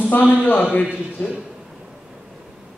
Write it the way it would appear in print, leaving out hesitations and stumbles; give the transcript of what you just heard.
സംസ്ഥാനങ്ങളെ അപേക്ഷിച്ച്.